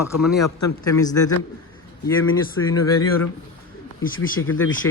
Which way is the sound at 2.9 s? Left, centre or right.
Left.